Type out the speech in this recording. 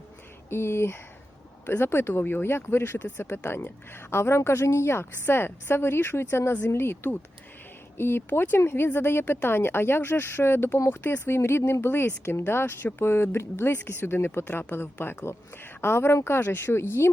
І запитував його, як вирішити це питання. А Авраам каже: ніяк, все вирішується на землі, тут. І потім він задає питання, а як же ж допомогти своїм рідним близьким, да, щоб близькі сюди не потрапили в пекло? А Авраам каже, що їм